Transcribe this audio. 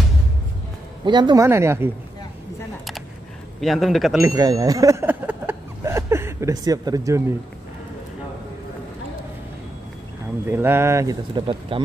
Punya antum mana nih, akhi? Ya, di sana. Punya antum dekat lift kayaknya. Udah siap terjun nih. Alhamdulillah kita sudah dapat kamar.